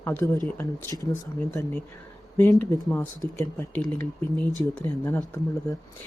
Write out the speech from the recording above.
അതുവരെ അനുവദിച്ചിരിക്കുന്ന സമയം തന്നെ വേണ്ട വിധം ആസ്വദിക്കാൻ പറ്റിയില്ലെങ്കിൽ പിന്നെ ഈ ജീവിതത്തിന് എന്താണ് അർത്ഥമുള്ളത്?